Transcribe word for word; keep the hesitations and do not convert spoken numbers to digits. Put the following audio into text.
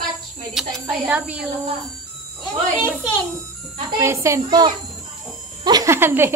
May design pa I love you. Present. Present po. Hindi.